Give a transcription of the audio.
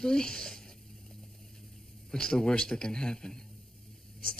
What's the worst that can happen?